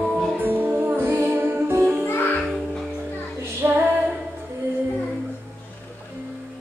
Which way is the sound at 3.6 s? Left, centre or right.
Right.